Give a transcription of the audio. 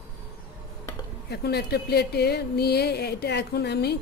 এখন একটা প্লেটে নিয়ে এটা এখন আমি